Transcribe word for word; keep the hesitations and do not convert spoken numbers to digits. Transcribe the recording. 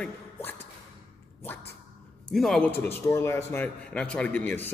What? What? You know, I went to the store last night and I tried to get me a